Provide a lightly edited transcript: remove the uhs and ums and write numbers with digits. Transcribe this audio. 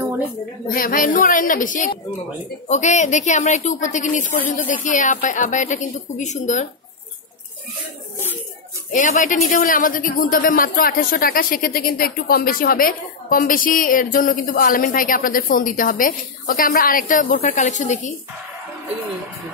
অনেক। হ্যাঁ ভাই, নড়াইন না বেশি। ওকে, দেখি আমরা একটু উপর থেকে নিচ পর্যন্ত দেখি। আবায়াটা কিন্তু খুবই সুন্দর। এই আবায়াটা নিতে হলে আমাদেরকে গুনতে হবে মাত্র 2800 টাকা। সেক্ষেত্রে কিন্তু একটু কম বেশি হবে, কম বেশি এর জন্য কিন্তু আলামিন ভাইকে আপনাদের ফোন দিতে হবে। ওকে, আমরা আরেকটা বোরখার কালেকশন দেখি।